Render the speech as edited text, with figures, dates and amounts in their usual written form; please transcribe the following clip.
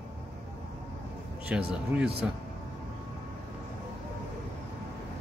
Сейчас загрузится.